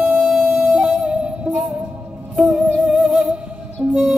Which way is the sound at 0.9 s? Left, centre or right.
Centre.